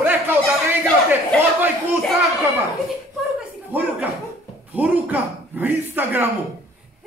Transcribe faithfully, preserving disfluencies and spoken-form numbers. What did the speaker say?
Rekao da ne igrate odbojku u sankama! Poruka si ga. Poruka! Poruka na Instagramu!